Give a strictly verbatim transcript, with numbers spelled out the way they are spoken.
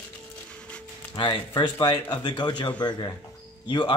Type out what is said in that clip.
All right, first bite of the Gojo burger. You are.